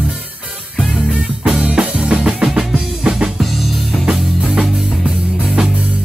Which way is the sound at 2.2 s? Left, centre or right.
Centre.